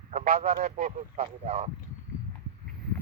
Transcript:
বাজারে প্রচুর চাহিদা আছে।